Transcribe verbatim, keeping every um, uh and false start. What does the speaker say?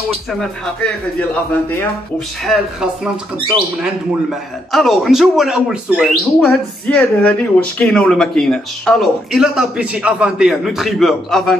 هو الثمن الحقيقي ديال A واحد وعشرين وشحال خاصنا نتقداو من عند مول المحل؟ Alors نجاوب على أول سؤال، هو هاد الزيادة هذه واش كاينه ولا ما كايناش؟ Alors الا طابيتي A واحد وعشرين Nutribird A.